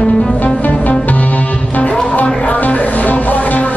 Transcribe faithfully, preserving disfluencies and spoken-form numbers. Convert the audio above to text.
Yellow flag at turn six. Yellow flag at turn